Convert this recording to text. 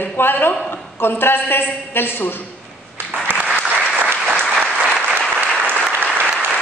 El cuadro Contrastes del Sur.